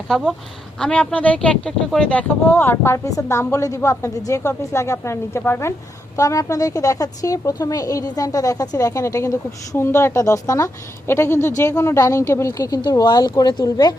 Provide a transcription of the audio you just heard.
দেখাবো। আমি আপনাদেরকে একটা একটা করে দেখাবো আর পার পিসের দাম বলে দিব। আপনাদের যে কয় পিস লাগে আপনারা নিতে পারবেন। তো আমি আপনাদেরকে দেখাচ্ছি, প্রথমে এই ডিজাইনটা দেখাচ্ছি। দেখেন, এটা কিন্তু খুব সুন্দর একটা দস্তানা। এটা কিন্তু যে কোনো ডাইনিং টেবিলকে কিন্তু রয়্যাল করে তুলবে।